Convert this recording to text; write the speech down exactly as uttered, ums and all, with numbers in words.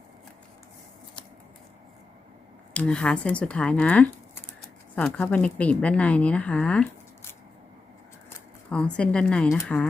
นะคะ เส้นสุดท้ายนะ สอดเข้าไปในกลีบด้านในนี้นะคะ ของเส้นด้านในนะคะ